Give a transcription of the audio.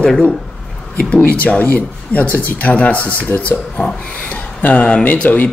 的路，一步一脚印，要自己踏踏实实的走啊。那每走一。